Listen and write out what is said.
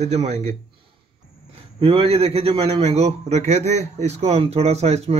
जमाएंगे। Viewer ये देखें जो मैंने मैंगो रखे थे इसको हम थोड़ा सा इसमें।